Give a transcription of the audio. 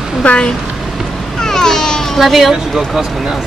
Bye. Love you. You should go Costco now.